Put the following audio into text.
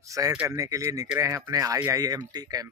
सैर करने के लिए निकले हैं अपने IIMT camp.